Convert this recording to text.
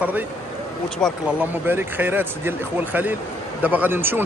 وتبارك الله اللهم بارك، خيرات ديال الاخوة الخليل. دابا غادي نمشيو.